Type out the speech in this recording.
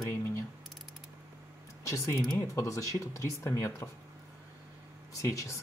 Времени. Часы имеют водозащиту 300 метров. Все часы.